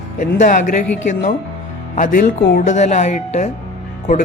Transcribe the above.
എന്താഗ്രഹിക്കുന്നോ അതിൽ കൂടുതലായിട്ട്.